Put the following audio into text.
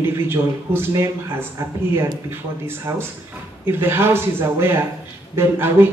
Individual whose name has appeared before this House. If the House is aware, then are we